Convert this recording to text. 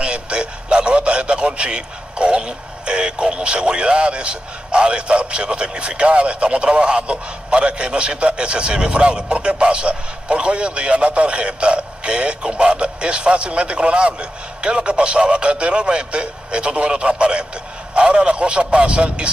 La nueva tarjeta con chip, con seguridades, está siendo tecnificada, estamos trabajando para que no exista ese ciberfraude. ¿Por qué pasa? Porque hoy en día la tarjeta que es con banda es fácilmente clonable. ¿Qué es lo que pasaba? Que anteriormente esto era transparente. Ahora las cosas pasan y